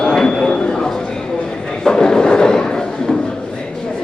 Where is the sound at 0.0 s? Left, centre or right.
Centre.